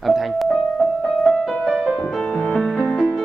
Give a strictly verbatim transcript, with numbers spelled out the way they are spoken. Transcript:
Âm thanh.